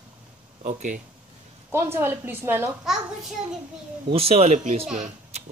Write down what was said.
Okay. कौन से वाले पुलिसमैन हो? गुस्से वाले पुलिसमैन।